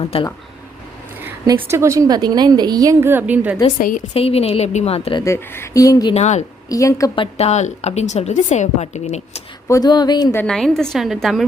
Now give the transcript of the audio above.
மாற்றலாம். Next question பார்த்தீங்கன்னா, இந்த இயங்கு அப்படின்றத செய்வினையில் எப்படி மாற்றுறது? இயங்கினால், இயக்கப்பட்டால் அப்படின்னு சொல்கிறது செயற்பாட்டு வினை. பொதுவாகவே இந்த 9th standard Tamil.